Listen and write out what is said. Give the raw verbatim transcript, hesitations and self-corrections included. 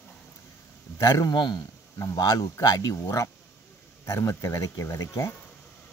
தர்மம் நம் வாழ்வுக்கு அடி உரம். தர்மத்தை விதைக்க விதைக்க.